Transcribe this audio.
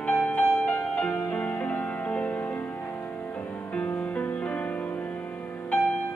(no speech)